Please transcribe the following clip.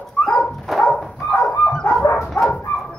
(no speech)